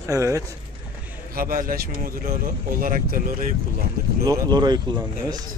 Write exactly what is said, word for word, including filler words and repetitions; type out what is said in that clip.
Evet. Haberleşme modülü olarak da LoRa'yı kullandık. LoRa. LoRa'yı kullandınız. Evet.